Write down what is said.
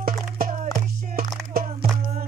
Eşeğim aman.